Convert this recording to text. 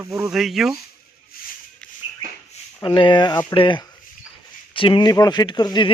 પૂરું થઈ ગયું અને આપણે ચીમની પણ ફિટ કરી દીધી.